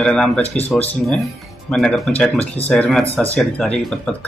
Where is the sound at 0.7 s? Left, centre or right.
Centre.